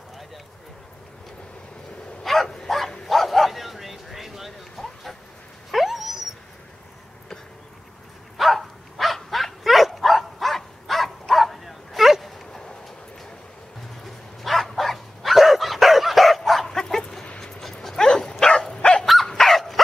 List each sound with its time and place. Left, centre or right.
2.2 s bow-wow: centre
5.7 s dog: centre
8.4 s dog: centre
14.0 s dog: centre
18.8 s dog: left
19.2 s dog: centre